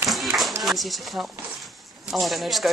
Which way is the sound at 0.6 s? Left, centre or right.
Centre.